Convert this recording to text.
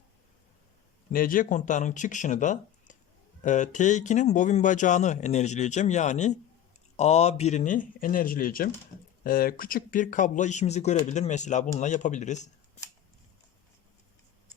NC kontağının çıkışını da T2'nin bobin bacağını enerjileyeceğim. Yani A1'ini enerjileyeceğim. Küçük bir kablo işimizi görebilir. Mesela bununla yapabiliriz.